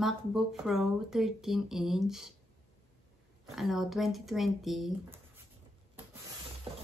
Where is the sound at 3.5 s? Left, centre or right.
Centre.